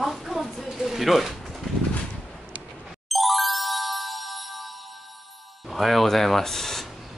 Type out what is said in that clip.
広い。おはようございます。